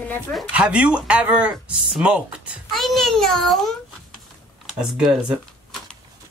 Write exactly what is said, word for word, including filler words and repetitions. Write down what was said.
Never. Have you ever smoked? I didn't know. That's good, is it?